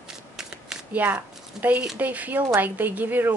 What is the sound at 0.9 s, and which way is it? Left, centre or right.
Speech, right.